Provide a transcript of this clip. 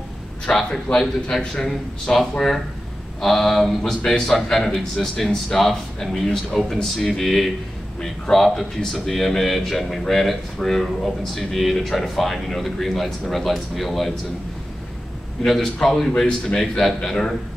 Traffic light detection software was based on kind of existing stuff, and we used OpenCV. We cropped a piece of the image and we ran it through OpenCV to try to find, you know, the green lights and the red lights and the yellow lights. And, you know, there's probably ways to make that better.